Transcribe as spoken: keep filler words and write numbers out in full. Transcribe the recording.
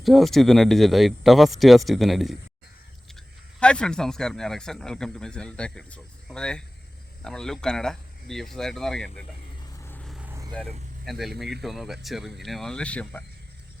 കാസ്റ്റിൽ തന്നെ അടിച്ചിട്ടാ ഇട്ട ഫസ്റ്റ് കാസ്റ്റിൽ തന്നെ അടിച്ച്. ഹായ് ഫ്രണ്ട്സ്, നമസ്കാരം. ഞാൻ Rexon. Welcome to my channel tech. അപ്പോൾ നമ്മൾ ലുക്കാനട B F S ആയിട്ട് ഇറങ്ങിയിട്ടുണ്ട് കേട്ടോ. എന്തായാലും എന്തായാലും മീൻ കിട്ടുമെന്ന് നോക്കാം. ചെറുമീനാണ് ലക്ഷ്യം.